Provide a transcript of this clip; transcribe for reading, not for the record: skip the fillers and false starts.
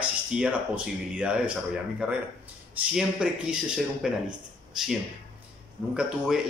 Existía la posibilidad de desarrollar mi carrera. Siempre quise ser un penalista, siempre. Nunca tuve